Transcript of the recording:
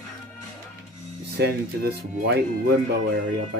Sent into this white limbo area by